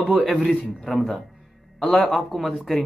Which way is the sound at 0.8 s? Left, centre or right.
Centre.